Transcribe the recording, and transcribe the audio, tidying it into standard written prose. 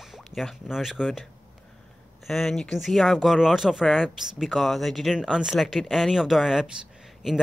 Yeah, now it's good. And you can see I've got lots of apps because I didn't unselected any of the apps in the